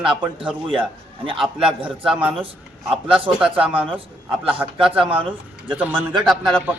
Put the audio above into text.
आपण ठरवूया आणि आपल्या घरचा माणूस, आपला स्वतःचा माणूस, आपला हक्काचा माणूस, ज्याचं मनगट आपल्याला.